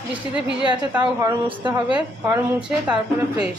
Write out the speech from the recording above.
বৃষ্টিতে ভিজে আছে, তাও ঘর মুছতে হবে। ঘর মুছে তারপরে ফ্রেশ।